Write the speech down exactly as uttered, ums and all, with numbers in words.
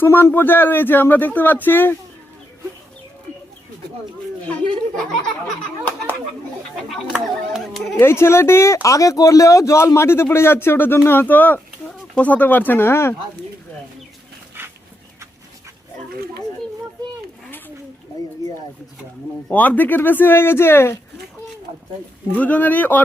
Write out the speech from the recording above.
সমান পর্যায়ে রয়েছে, আমরা দেখতে পাচ্ছি। এই ছেলেটি আগে করলেও জল মাটিতে পড়ে যাচ্ছে, ওটার জন্য হয়তো পোষাতে পারছে না। হ্যাঁ, অর্ধেকের বেশি হয়ে গেছে দুজনেরই।